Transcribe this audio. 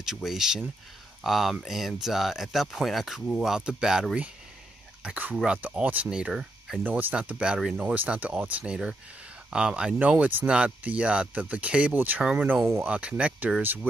Situation. And at that point, I could rule out the battery. I could rule out the alternator. I know it's not the battery. I know it's not the alternator. I know it's not the cable terminal connectors.